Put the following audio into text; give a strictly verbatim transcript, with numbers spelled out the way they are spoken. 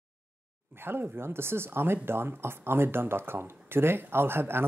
Hello everyone, this is Ahmed Don of Ahmed Don dot com. Today I'll have another